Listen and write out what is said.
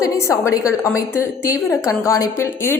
சோதனை சாவடிகள் அமைத்து தீவிர கண்காணிப்பில்.